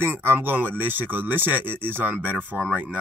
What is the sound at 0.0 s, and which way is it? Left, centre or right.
Speech, right.